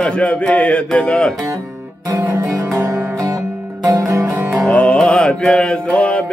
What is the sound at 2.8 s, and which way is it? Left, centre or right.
Music, right.